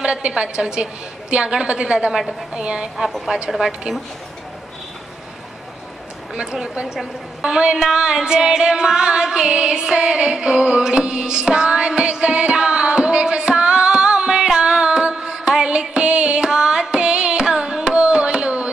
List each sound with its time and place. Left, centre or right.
0.0 s a woman's voice: right
3.4 s a woman's voice: centre
6.3 s a woman's voice: right
15.9 s carnatic music: right